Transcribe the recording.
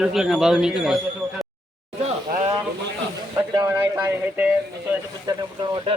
રૂપિયાના ભાવ નીકળ્યા. 55, 60, 70, 85, 95, 18.